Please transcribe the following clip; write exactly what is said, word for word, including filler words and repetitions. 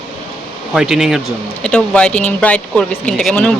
Whitening এর জন্য। এটা হোয়াইটেনিং, ব্রাইট করবে স্কিনটাকে, মানে।